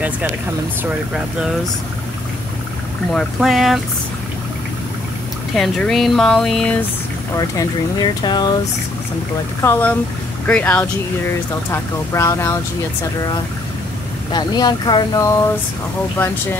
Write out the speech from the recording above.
Guys gotta come in store to grab those. More plants. Tangerine mollies, or tangerine lyretails, some people like to call them. Great algae eaters, they'll tackle brown algae, etc. Got neon cardinals, a whole bunch in.